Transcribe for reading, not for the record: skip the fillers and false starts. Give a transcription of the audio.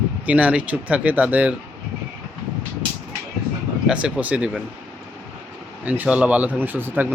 কেনার ইচ্ছুক থাকে তাদের কাছে পৌঁছে দিবেন ইনশাআল্লাহ। ভালো থাকবেন, সুস্থ থাকবেন।